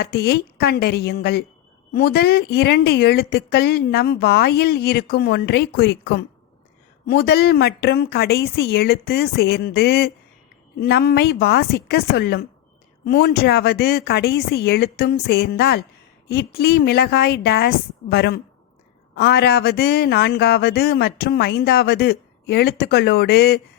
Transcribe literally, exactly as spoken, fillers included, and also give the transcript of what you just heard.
வார்த்தையை கண்டறியுங்கள். முதல் இரண்டு எழுத்துக்கள் நம் வாயில் இருக்கும் ஒன்றை குறிக்கும். முதல் மற்றும் கடைசி எழுத்து சேர்ந்து நம்மை வாசிக்க சொல்லும். மூன்றாவது கடைசி எழுத்தும் சேர்ந்தால் இட்லி மிளகாய் டேஸ் வரும். ஆறாவது, நான்காவது மற்றும் ஐந்தாவது எழுத்துக்களோடு.